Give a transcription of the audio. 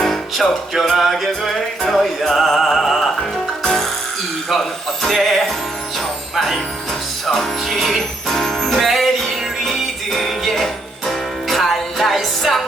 접견하게 될 거야. 이건 어때? 정말 무섭지. 메리 리드의 칼날상.